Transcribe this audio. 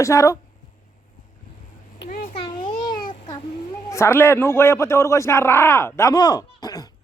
కోసినారు? సర్లే, నువ్వు కోయకపోతే ఎవరు కోసినారు? రా దాము.